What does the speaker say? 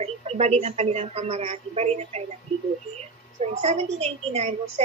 Iba din ang kanilang pamaraan, iba rin ang kanilang kilos. So in 1799, Jose